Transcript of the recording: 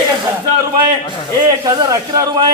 1000 रुपये, 1011 रुपये.